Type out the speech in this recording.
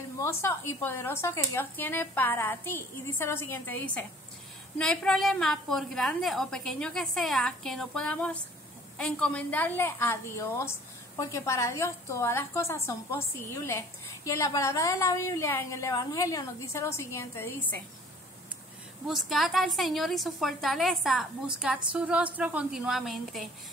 Hermoso y poderoso que Dios tiene para ti. Y dice lo siguiente, dice: no hay problema, por grande o pequeño que sea, que no podamos encomendarle a Dios, porque para Dios todas las cosas son posibles. Y en la palabra de la Biblia, en el Evangelio, nos dice lo siguiente, dice: buscad al Señor y su fortaleza, buscad su rostro continuamente.